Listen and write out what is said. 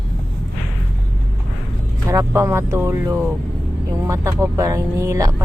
Sarap pa matulog. Yung mata ko parang hinihila pa.